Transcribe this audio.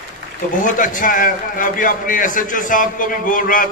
तो बहुत अच्छा है। मैं अभी अपने SHO साहब को भी बोल रहा।